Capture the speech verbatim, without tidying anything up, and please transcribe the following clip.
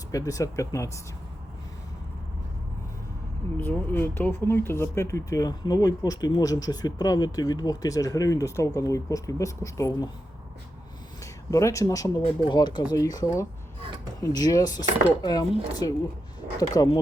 п'ятдесят п'ятнадцять. Зв- е, Телефонуйте, запитуйте. Новою поштою можемо щось відправити. Від двох тисяч гривень доставка новою поштою безкоштовно. До речі, наша нова болгарка заїхала. G S сто M. Це така.